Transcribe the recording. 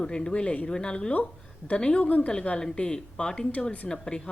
2024లో ధనయోగం కలగాలంటే పాటించవలసిన పరిహారం.